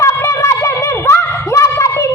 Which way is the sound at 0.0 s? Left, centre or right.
Left.